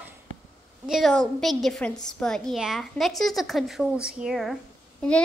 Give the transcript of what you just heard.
There's a big difference, but yeah. Next is the controls here. And then